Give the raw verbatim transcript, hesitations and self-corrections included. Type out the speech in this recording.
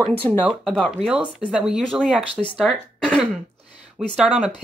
Important to note about reels is that we usually actually start, we start on a